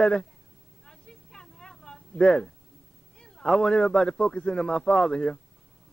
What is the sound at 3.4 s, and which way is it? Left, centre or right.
Speech, centre.